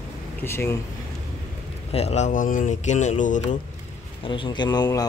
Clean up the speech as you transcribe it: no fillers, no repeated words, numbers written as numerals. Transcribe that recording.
Iki sing kayak lawang ini iki nek loro karo sing mau.